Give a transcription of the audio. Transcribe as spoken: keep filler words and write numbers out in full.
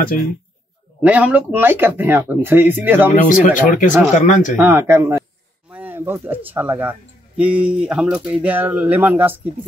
चाहिए। नहीं, हम लोग नहीं करते हैं आप, इसलिए हम उसको छोड़ के इसको हाँ, करना चाहिए। हाँ, करना। मैं बहुत अच्छा लगा कि हम लोग इधर लेमन ग्रास खेती।